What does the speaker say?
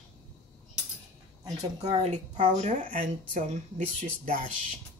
And some garlic powder and some Mistress Dash.